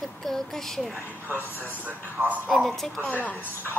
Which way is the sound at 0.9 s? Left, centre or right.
Right.